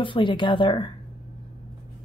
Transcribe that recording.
Beautifully together.